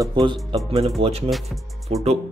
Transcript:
Suppose अब मैंने watch में फ़ोटो।